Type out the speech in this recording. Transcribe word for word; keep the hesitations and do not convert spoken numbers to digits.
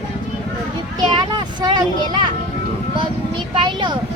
बिबट्या आला, सळक गेला. मग मी पाहिलं.